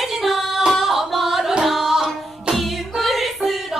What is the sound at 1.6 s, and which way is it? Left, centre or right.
Music, centre.